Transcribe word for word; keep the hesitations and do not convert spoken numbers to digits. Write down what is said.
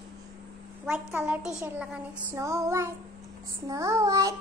White color t-shirt laga Snow White, Snow White.